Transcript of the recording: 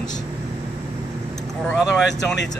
Or otherwise don't eat.